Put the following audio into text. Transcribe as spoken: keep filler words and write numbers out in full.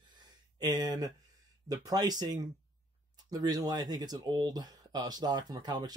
And the pricing, the reason why I think it's an old uh, stock from a comic